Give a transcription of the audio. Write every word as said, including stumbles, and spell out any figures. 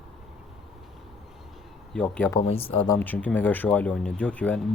Yok, yapamayız. Adam çünkü Mega Şövalye oynuyor. Diyor ki ben.